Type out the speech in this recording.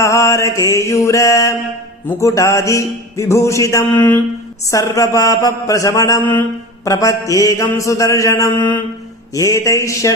हारकेयूर मुकुटादि विभूषितं सर्वपापप्रशमनं प्रपद्येकं सुदर्शनम्। एतैः।